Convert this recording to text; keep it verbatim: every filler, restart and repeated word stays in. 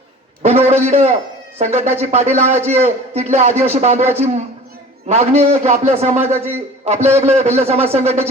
बिनविरोध इकडं संघटनाची पाठी लावायची आहे. तिथल्या आदिवासी बांधवाची मागणी आहे की आपल्या समाजाची, आपल्या एकलव्य भिल्ल समाज संघटनेची.